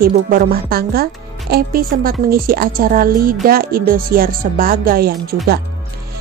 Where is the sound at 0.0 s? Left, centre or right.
Right.